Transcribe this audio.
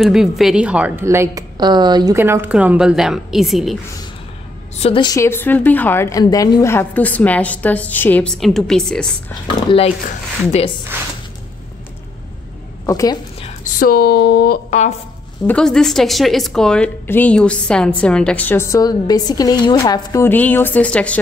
Will be very hard, like you cannot crumble them easily. So the shapes will be hard, and then you have to smash the shapes into pieces like this. Okay, so because this texture is called reuse Sand7 texture, so basically you have to reuse this texture.